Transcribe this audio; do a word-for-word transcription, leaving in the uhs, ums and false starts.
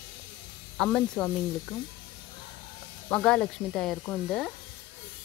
அம்மன் சுவாமிங்களுக்கும் மகாலட்சுமி தாயாருக்கும் இந்த.